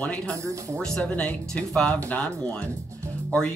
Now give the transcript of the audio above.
1-800-478-2591, or you